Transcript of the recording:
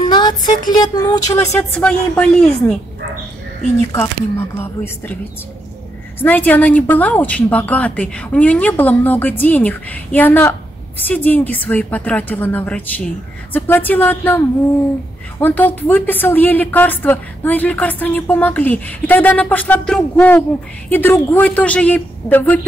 12 лет мучилась от своей болезни и никак не могла выздороветь. Знаете, она не была очень богатой, у нее не было много денег, и она все деньги свои потратила на врачей. Заплатила одному, он тот выписал ей лекарства, но эти лекарства не помогли. И тогда она пошла к другому, и другой тоже ей выписал.